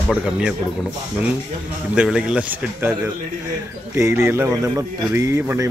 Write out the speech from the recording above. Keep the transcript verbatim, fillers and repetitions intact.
சாப்பாடு கம்மியாக கொடுக்கணும். ம் இந்த விலைக்கெல்லாம் செட் ஆகாது. டெய்லியெல்லாம் வந்தோம்னா பெரிய பண்ணை.